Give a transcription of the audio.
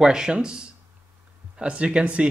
Questions. As you can see